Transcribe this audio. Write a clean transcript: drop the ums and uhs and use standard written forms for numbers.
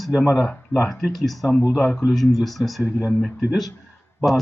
Lemara Lahdi ki İstanbul'da Arkeoloji Müzesi'ne sergilenmektedir. Bazı